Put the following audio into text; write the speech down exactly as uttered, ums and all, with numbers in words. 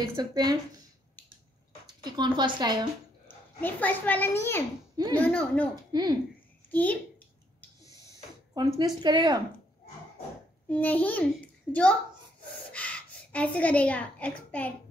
देख सकते हैं कि कौन फर्स्ट आएगा। नहीं, फर्स्ट वाला नहीं है। No no no. हम्म कि कौन फिनिश करेगा? नहीं, जो ऐसे करेगा एक्सपेक्ट।